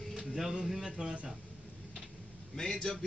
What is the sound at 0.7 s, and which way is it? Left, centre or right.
Speech, right.